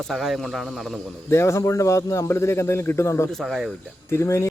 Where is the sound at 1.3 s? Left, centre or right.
Left.